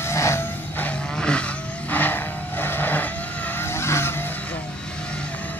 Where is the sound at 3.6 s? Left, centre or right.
Left.